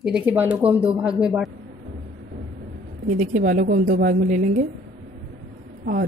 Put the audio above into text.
ये देखिए बालों को हम दो भाग में बांट, ये देखिए बालों को हम दो भाग में ले लेंगे और।